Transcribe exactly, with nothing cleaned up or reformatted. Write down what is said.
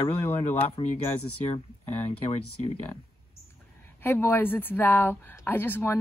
I really learned a lot from you guys this year and can't wait to see you again. Hey boys, it's Val. I just wanted